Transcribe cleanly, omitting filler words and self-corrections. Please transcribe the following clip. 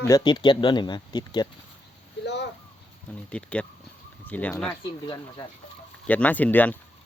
เหลือติดแก๊สด้วยนี่ไหมติดแก๊ส อันนี้ติดแก๊ส ที่แล้ว มาสิ้นเดือนมาสั่น แก๊สมาสิ้นเดือน